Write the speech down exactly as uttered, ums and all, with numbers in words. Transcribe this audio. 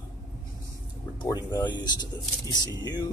Reporting values to the E C U.